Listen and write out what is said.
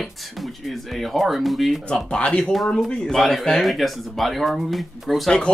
Which is a horror movie. It's a body horror movie? Is that a thing? I guess it's a body horror movie. Gross out.